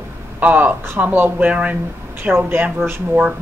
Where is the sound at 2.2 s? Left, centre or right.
Right.